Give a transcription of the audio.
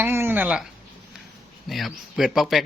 นั่นล่ะ นี่ครับ เปิดป๊อกแป๊ก